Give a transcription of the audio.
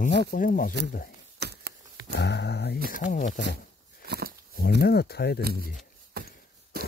정말 고생 많습니다. 아, 이 산을 갖다가 얼마나 타야 되는지.